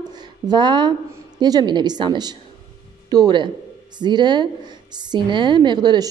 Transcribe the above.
و یه جا می نویسمش. دور زیر سینه مقدارش.